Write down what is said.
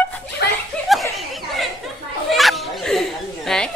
Đấy.